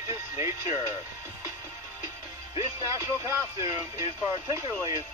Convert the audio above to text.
Nature. This national costume is particularly.